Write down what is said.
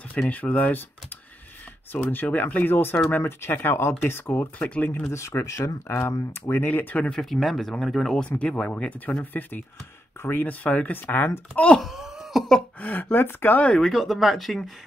To finish with those. Sword and Shield bit. And please also remember to check out our Discord. Click link in the description. We're nearly at 250 members, and I'm going to do an awesome giveaway when we get to 250. Korrina's Focus and... Oh! Let's go! We got the matching